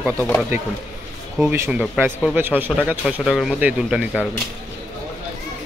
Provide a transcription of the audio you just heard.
কত বড় দেখুন, খুবই সুন্দর। প্রাইস পড়বে 600 টাকা। 600 টাকার মধ্যে এই দুলটা নিতে পারবেন।